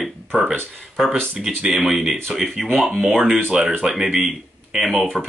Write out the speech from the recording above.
Purpose. Purpose is to get you the ammo you need. So if you want more newsletters, like maybe ammo for